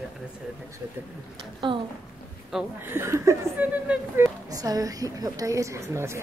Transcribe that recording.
Oh. Oh. So keep you updated. It's a nice.